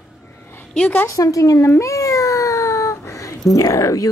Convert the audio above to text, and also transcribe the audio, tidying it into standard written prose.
You got something in the mail. No, you.